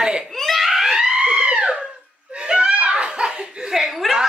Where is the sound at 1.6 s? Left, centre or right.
Centre.